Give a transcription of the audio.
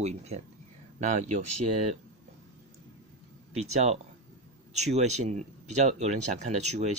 影片。那有些比较趣味性、比较有人想看的趣味。